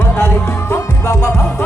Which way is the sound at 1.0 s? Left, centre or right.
Left.